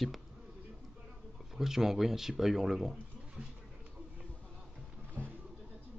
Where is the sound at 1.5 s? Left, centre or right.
Centre.